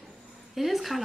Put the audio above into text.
It is kind of